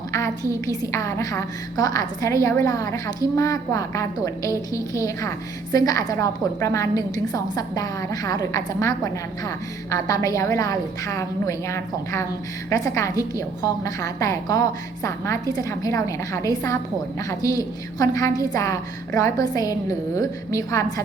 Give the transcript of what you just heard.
RT-PCR นะคะ ก็อาจจะใช้ระยะเวลานะคะที่มากกว่าการตรวจ ATK ค่ะ ซึ่งก็อาจจะรอผลประมาณ 1-2 สัปดาห์นะคะ หรืออาจจะมากกว่านั้นค่ะตามระยะเวลาหรือทางหน่วยงานของทางราชการที่เกี่ยวข้องนะคะ แต่ก็สามารถที่จะทำให้เราเนี่ยนะคะได้ทราบผลนะคะที่ค่อนข้างที่จะ 100%หรือมีความชัด